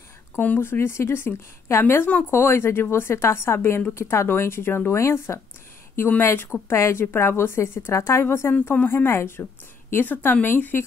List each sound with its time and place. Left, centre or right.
0.6 s a woman's voice: left